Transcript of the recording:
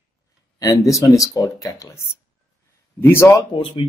And this one is called Catalyst. These all ports we